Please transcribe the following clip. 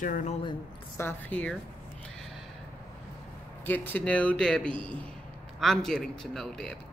Journal and stuff here. Get to know Debbie. I'm getting to know Debbie.